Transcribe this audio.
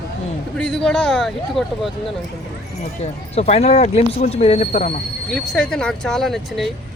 ఇప్పుడు ఇది కూడా హిట్ కొట్టబోతుంది అని అనుకుంటున్నాను. ఓకే, సో ఫైనల్గా గ్లిమ్స్ గురించి మీరు ఏం చెప్తారన్న? గ్లిప్స్ అయితే నాకు చాలా నచ్చినాయి.